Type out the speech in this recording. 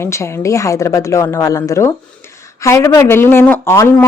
చేయండి హైదరాబాద్లో ఉన్న వాళ్ళందరూ. హైదరాబాద్ వెళ్ళి నేను ఆల్మోస్ట్.